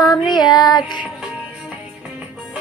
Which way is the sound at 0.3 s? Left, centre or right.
Left.